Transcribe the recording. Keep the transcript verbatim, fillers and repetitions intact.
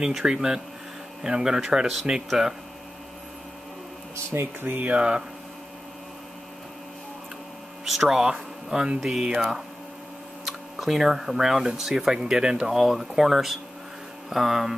Treatment, and I'm going to try to sneak the sneak the uh, straw on the uh, cleaner around and see if I can get into all of the corners. Um,